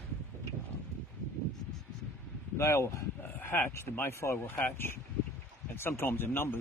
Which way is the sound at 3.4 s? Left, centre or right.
Left.